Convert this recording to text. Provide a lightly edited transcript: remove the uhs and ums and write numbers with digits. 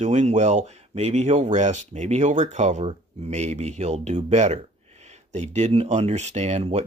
Doing well. Maybe he'll rest. Maybe he'll recover. Maybe he'll do better. They didn't understand what